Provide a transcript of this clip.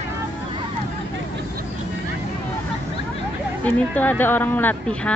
Ini tuh ada orang latihan.